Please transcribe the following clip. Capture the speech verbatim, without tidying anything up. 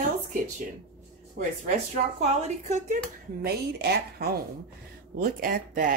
Hell's Kitchen, where it's restaurant quality cooking made at home. Look at that.